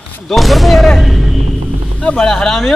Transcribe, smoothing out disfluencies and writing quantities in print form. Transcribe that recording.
200 रुपये यार। बड़ा हरामी।